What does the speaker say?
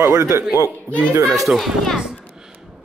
Right, what you can do it next door.